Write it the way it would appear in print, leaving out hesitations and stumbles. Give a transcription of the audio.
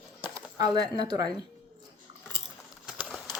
Але натуральні.